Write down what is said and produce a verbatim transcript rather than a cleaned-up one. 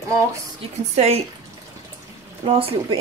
More, you can see last little bit.